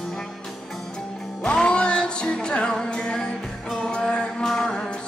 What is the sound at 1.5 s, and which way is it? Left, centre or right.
Music, centre.